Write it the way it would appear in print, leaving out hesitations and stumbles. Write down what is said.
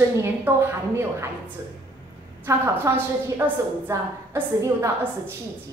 年都还没有孩子。参考创世纪25章26到27节。